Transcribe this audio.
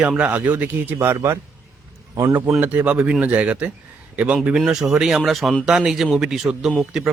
আমরা আগেও দেখিয়েছি বারবার অন্নপূর্ণাতে বা বিভিন্ন জায়গাতে এবং বিভিন্ন শহরেই আমরা সন্তান এই যে মুভিটি সদ্য মুক্তিপ্রাপ্ত।